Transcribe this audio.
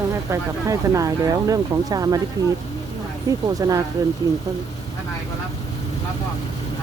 ให้ไปกับให้ทนายแล้วเรื่องของชามาดิพีช ที่โฆษณาเกินจริงก็ ทนายก็รับมอบ